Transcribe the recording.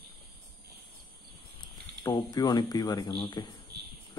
Top view ആണ് ഇപ്പോൾ ഈ വരയ്ക്കുന്നത്. ഓക്കെ.